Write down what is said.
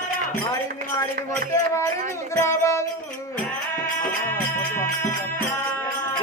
మారింది మారింది మొత్తం మారింది హుజురాబాదు.